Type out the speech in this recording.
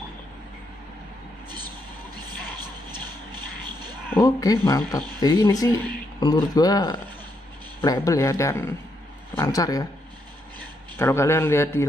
Oke, mantap. Jadi ini sih menurut gua playable ya dan lancar ya. Kalau kalian lihat di